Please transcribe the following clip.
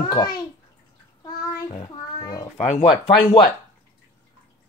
Call. Fine. Fine, fine. Well, find what? Find what?